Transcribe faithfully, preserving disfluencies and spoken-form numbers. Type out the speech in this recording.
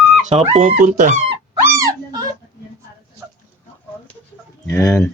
Saan ka pumupunta? Yan.